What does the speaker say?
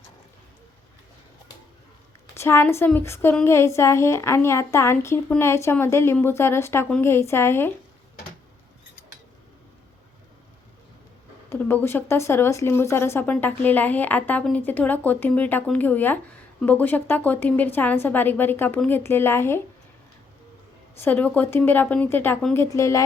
छान असं मिक्स करून घ्यायचं आहे आणि आता आणखी पुन्हा याच्यामध्ये लिंबूचा रस टाकून घ्यायचा आहे. तर बघू शकता सर्वच लिंबूचा रस आपण टाकलेला आहे. आता आपण इथे थोडा कोथिंबीर टाकून घेऊया. बघू शकता कोथिंबीर छान असं बारीक बारीक कापून घेतलेला आहे. सर्व कोथिंबीर आपण इथे टाकून घेतलेला आहे.